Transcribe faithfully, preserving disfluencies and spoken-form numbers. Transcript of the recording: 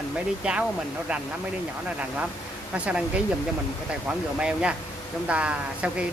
Mấy đứa cháu của mình nó rành lắm, mấy đứa nhỏ nó rành lắm, nó sẽ đăng ký giùm cho mình một cái tài khoản Gmail nha. Chúng ta sau khi.